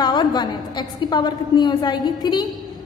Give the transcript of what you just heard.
Power 1 है, तो x की पावर कितनी हो जाएगी 3।